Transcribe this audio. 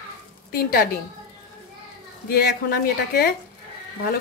3টা ডিম দিয়ে এখন আমি এটাকে ভালো।